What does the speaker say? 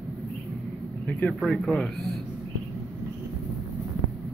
They get pretty close.